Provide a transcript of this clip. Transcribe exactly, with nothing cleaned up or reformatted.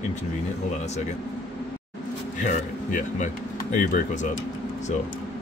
Inconvenient. Hold on a second. All right, yeah, my, my e-brake was up. So.